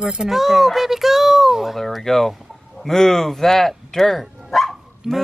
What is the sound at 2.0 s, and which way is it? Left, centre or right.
Speech, centre.